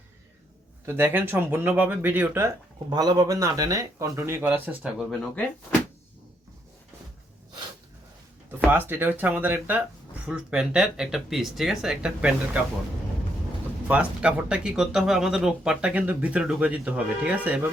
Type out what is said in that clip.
তো দেখেন সম্পূর্ণভাবে ভিডিওটা খুব ভালোভাবে না টেনে কন্টিনিউ করার চেষ্টা করবেন, ওকে? তো ফার্স্ট এটা হচ্ছে আমাদের একটা ফুল প্যান্টের একটা পিস, ঠিক আছে, একটা প্যান্টের কাপড়। তো ফার্স্ট কাপড়টা কি করতে হবে, আমাদের রোগ পাটটা কিন্তু ভিতরে ঢুকে দিতে হবে, ঠিক আছে। এভাবে।